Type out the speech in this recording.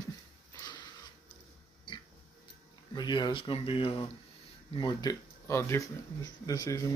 But yeah, it's gonna be more different this season.